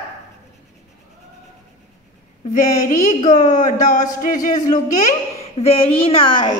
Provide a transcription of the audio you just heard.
Very good. The ostrich is looking very nice.